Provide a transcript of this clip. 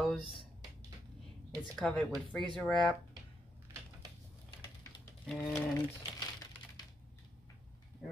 It's covered with freezer wrap, and